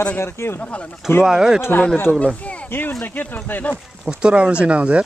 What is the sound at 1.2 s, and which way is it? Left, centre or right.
Speech, centre.